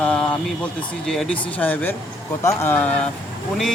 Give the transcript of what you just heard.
আমি বলতেছি যে এডিসি সাহেবের কথা, উনি।